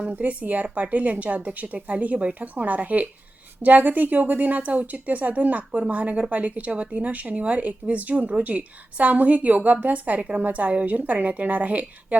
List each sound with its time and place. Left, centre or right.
0.2 s a woman's voice: right